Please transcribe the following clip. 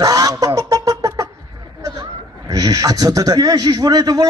Ježiš. A co to je? Ježíš, ono je to.